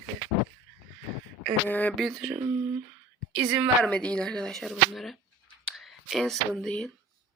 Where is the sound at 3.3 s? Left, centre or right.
Centre.